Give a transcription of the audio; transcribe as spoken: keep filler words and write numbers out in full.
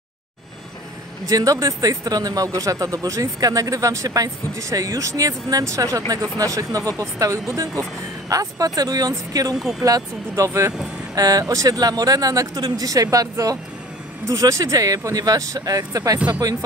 Dzień dobry, z tej strony Małgorzata Doborzyńska. Nagrywam się Państwu dzisiaj już nie z wnętrza żadnego z naszych nowo powstałych budynków, a spacerując w kierunku placu budowy e, osiedla Morena, na którym dzisiaj bardzo dużo się dzieje, ponieważ e, chcę Państwa poinformować,